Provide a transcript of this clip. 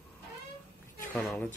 Ikki xonali.